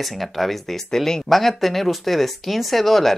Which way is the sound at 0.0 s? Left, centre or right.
Centre.